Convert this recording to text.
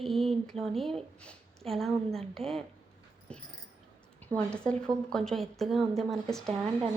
ఈ ఇంట్లోని ఎలా ఉందంటే వంట సెల్ఫ్ కొంచెం ఎత్తుగా ఉంది. మనకి స్టాండ్.